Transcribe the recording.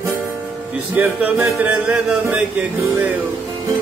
Τη σκέφτομαι, τρελαίνομαι και κλαίω.